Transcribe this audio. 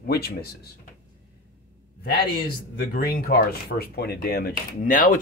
Which misses. That is the green car's first point of damage. Now it's